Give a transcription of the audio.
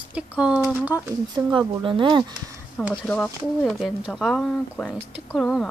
스티커인가 인슨가 모르는 그런 거 들어갔고, 여기엔 제가 고양이 스티커로.